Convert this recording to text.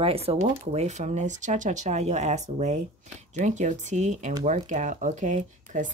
Right, so walk away from this. Cha-cha-cha your ass away. Drink your tea and work out, okay? Because